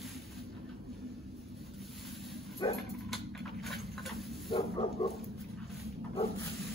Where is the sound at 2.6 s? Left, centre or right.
Centre.